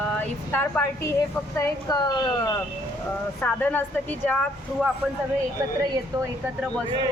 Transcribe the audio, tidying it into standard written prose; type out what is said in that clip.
इफ्तार party हे फक्त एक साधन असतं की ज्या थ्रू आपण सगळे एकत्र येतो, एकत्र बसतो.